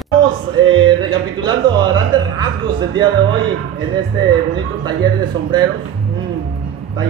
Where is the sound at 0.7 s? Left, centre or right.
Centre.